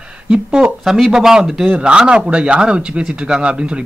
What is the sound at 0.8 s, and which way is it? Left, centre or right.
A man's voice, centre.